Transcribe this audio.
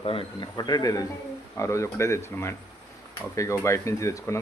అయిపోయింది. ఒకటే తెచ్చి ఆ రోజు ఒకటే తెచ్చినాం. ఓకే, ఇక బయట నుంచి తెచ్చుకున్నాం.